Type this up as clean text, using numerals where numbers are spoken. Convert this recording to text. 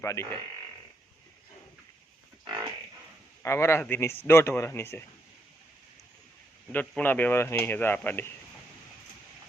પાડી છે. આ વરસની, 1.5 વરસની છે, 1.5 1.75 વરસની છે આ પાડી.